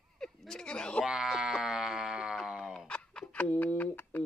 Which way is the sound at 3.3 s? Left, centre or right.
Left.